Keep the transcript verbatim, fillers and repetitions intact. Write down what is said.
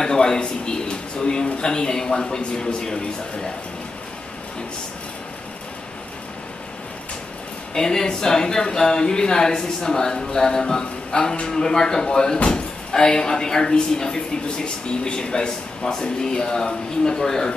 Ginagawa yung C T A. So yung kanina, yung one point zero zero yung sa creatinine. Next. And then sa in terms uh, urinalysis naman, wala namang, ang remarkable ay yung ating R B C na fifty to sixty, which implies possibly um, hematuria or